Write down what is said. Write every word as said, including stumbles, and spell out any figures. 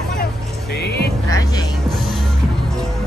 Sim. Pra gente.